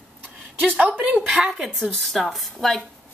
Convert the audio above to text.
Just opening packets of stuff. Like,